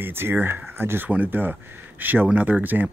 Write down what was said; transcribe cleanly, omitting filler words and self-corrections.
Here. I just wanted to show another example.